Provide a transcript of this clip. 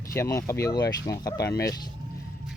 Siya mga ka-viewers, mga ka-farmers.